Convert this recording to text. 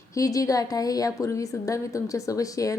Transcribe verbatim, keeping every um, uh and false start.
ही जी गाठ आहे यापूर्वीसुद्धा मी तुमच्यासोबत शेअर.